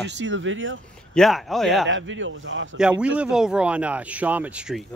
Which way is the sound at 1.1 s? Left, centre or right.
Centre.